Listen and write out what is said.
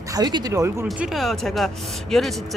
다육이들이 얼굴을 줄여요. 제가 얘를 진짜.